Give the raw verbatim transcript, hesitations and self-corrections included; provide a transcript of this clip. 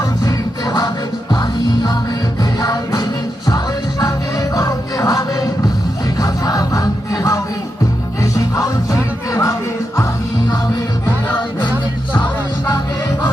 ছিঁড়তে হবে, অনিয়মের দেয়াল ভেঙে স্বদেশটাকে গড়তে হবে। এ খাঁচা ভাঙতে হবে, এ শিকল ছিঁড়তে হবে, অনিয়মের দেয়াল ভেঙে স্বদেশটাকে।